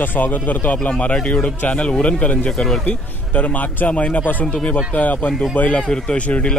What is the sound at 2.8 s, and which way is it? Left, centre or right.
Speech, left.